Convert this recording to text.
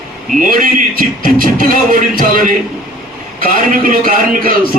మోడీని చిత్తు చిత్తుగా ఓడించాలని, కార్మికులు కార్మిక.